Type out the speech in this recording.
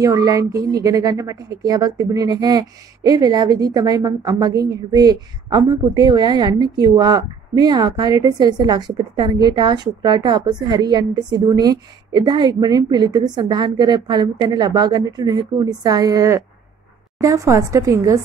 Online ගිහින් ඉගෙන ගන්න මට හැකියාවක් තිබුණේ නැහැ. ඒ වෙලාවේදී තමයි මං අම්මගෙන් ඇහුවේ. අම්මා පුතේ ඔයා යන්න කිව්වා. මේ ආකාරයට සෙරස ලක්ෂපති තරගයට ආ ශුක්‍රාට ආපසු හැරී යන්නට සිදු වුණේ එදා ඉක්මනින් පිළිතුරු සඳහන් කර පළමු තැන ලබා ගන්නට නොහැකි වූ නිසාය. එදා ෆාස්ට් ෆින්ගර්ස්.